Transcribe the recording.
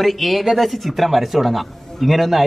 ഒരു ഏകദേശ ചിത്രം വരച്ചു തുടങ്ങാം. ഇങ്ങനെ ഒന്നും.